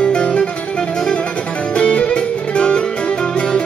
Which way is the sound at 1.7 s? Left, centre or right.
Left.